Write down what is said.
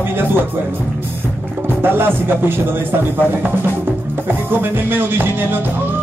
Famiglia tua è quella. Da là si capisce dove stanno i parenti. Perché come nemmeno dici nemmeno.